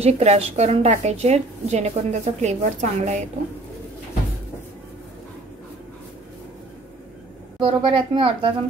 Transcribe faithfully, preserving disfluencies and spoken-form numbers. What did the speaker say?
अशी क्रश करून टाकायचे जेणेकरून त्याचा फ्लेवर चांगला येतो. बरोबर यात मी अर्धा चमचा.